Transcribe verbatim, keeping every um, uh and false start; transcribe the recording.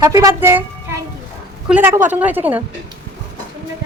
Happy birthday. Thank you. খুলে দেখো পছন্দ হয়েছে কিনা।